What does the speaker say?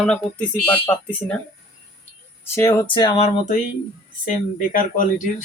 করতেছি বাট পারতেছি না। সে হচ্ছে আমার মতোই সেম বেকার কোয়ালিটির।